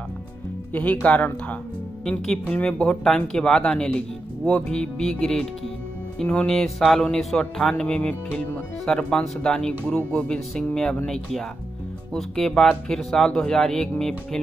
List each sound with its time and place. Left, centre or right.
1.0 s speech: left
2.0 s speech: centre
12.1 s speech: centre